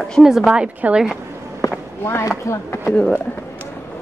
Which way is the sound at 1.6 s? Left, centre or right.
Left.